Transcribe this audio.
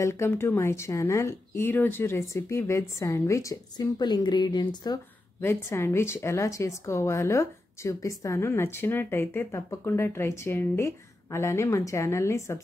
Welcome to my channel. ఈరోజు recipe veg sandwich. Simple ఇంగ్రీడియంట్స్తో veg sandwich ఎలా చేసుకోవాలో చూపిస్తాను. నచ్చినట్టయితే తప్పకుండా ట్రై చేయండి. అలానే మన ఛానల్ని